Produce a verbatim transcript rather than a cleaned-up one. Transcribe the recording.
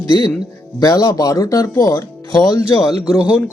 দিন বেলা বারোটার পর ফল জল গ্রহণ।